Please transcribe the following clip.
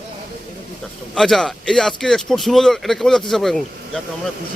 আচ্ছা, এই আজকে এক্সপোর্ট শুরু হলো, এটা কেমন লাগতেছে আপনার এখন? যাক, আমরা খুশি।